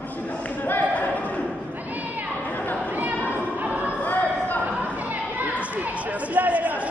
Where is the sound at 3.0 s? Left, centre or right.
Right.